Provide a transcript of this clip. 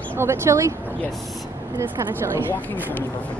A little bit chilly? Yes. It is kind of chilly. But walking is going to be perfect.